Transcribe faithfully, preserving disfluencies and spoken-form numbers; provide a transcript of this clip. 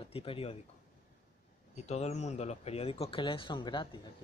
Periódicos. Y todo el mundo, los periódicos que lee son gratis. Aquí.